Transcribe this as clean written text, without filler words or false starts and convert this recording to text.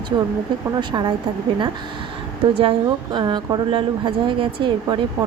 ওর মুখে কোনো সাড়াই থাকবে না। তো যাই হোক, করলা আলু ভাজা হয়ে গেছে। এরপরে।